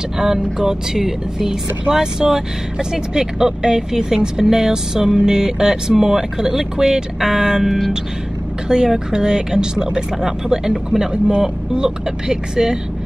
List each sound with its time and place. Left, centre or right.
0.2 s speech: centre